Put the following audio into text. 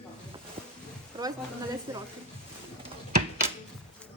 Розмір на 10 років.